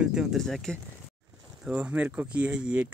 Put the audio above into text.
मिलते हैं उधर जाके। तो मेरे को की है ये।